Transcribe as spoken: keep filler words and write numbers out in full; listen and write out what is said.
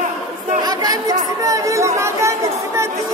Ногами к себе, Вилли, ногами к себе. Ты.